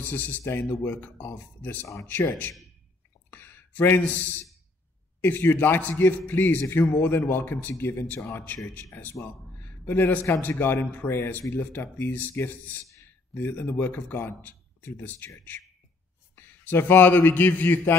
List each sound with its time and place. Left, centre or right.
0.0 s speech: left
9.2 s a sound: left
10.4 s speech: left
16.3 s a man's voice: left